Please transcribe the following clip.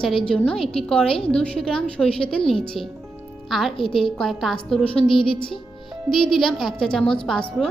আচারের জন্য একটি কড়াই 200 গ্রাম সরিষা তেল নিয়েছি আর এতে কয়েকটা আস্ত রসুন দিয়ে দিচ্ছি। দিয়ে দিলাম 1 চা চামচ পাঁচফোড়ন।